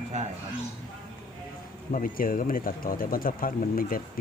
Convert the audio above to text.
ใช่ครับ มาไปเจอก็ไม่ได้ตัดต่อแต่วันสักพักมันมีแบบ